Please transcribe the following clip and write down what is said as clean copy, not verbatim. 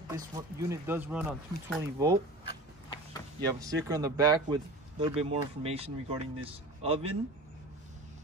This unit does run on 220 volt. You have a sticker on the back with a little bit more information regarding this oven.